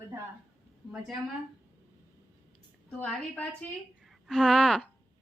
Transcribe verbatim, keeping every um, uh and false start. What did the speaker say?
બધા મજામાં? તું આવી પાછી? હા.